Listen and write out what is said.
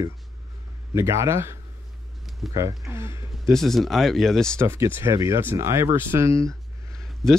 Nagata? Okay. This is an, yeah, this stuff gets heavy. That's an Iverson. This